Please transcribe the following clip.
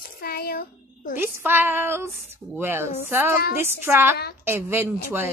These files will self-destruct eventually.